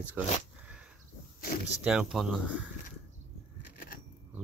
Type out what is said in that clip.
It's got some stamp on the.